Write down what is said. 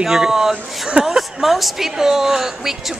No, most people week to